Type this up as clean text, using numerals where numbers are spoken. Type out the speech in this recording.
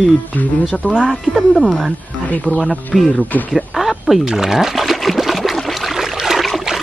Tinggal satu lagi teman-teman. Ada yang berwarna biru, kira-kira apa ya?